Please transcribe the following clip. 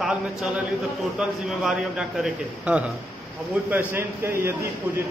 में चल रही तो टोटल जिम्मेवारी अपना करे के। हाँ। अब वही पेशेंट के यदि पॉजिटिव।